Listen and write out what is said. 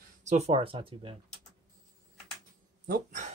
So far, it's not too bad. Nope.